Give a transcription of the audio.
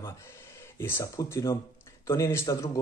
i sa Putinom. To nije ništa drugo.